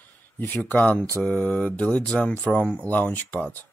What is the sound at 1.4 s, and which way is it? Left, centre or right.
Mantra, centre.